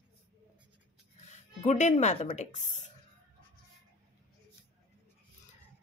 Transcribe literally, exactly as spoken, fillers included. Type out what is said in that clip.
Good in mathematics.